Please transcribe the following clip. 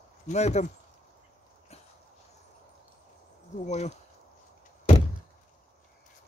На этом, думаю,